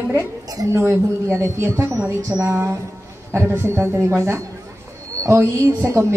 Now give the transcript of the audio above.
No es un día de fiesta, como ha dicho la representante de Igualdad. Hoy se conmemora.